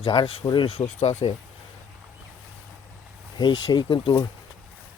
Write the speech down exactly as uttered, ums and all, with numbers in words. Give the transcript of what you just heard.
যার শরীর সুস্থ আছে সেই সেই কিন্তু।